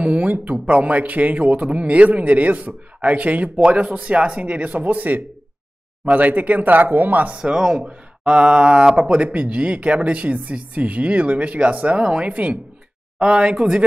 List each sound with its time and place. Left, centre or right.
0.0 s speech: right
7.3 s speech: centre